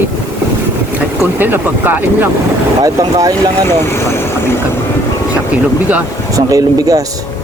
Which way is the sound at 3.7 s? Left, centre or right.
Left.